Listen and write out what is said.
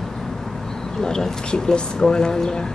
A lot of cuteness going on there.